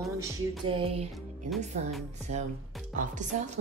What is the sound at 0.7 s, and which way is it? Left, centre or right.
Speech, centre.